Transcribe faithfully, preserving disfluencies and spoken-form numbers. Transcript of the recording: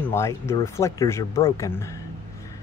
Light, the reflectors are broken.